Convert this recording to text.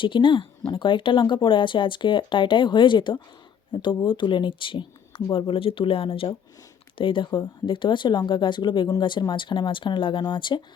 কি না, মানে কয়েকটা লঙ্কা পড়ে আছে, আজকে টাইটাই হয়ে যেত, তবুও তুলে নিচ্ছি। বর বললো যে তুলে আনো যাও। তো এই দেখো, দেখতে পাচ্ছ লঙ্কা গাছগুলো বেগুন গাছের মাঝখানে মাঝখানে লাগানো আছে।